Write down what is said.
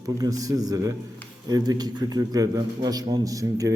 Bugün sizlere evdeki kötülüklerden ulaşmanız için